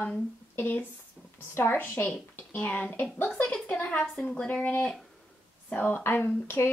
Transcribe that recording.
It is star-shaped and it looks like it's gonna have some glitter in it. So I'm curious.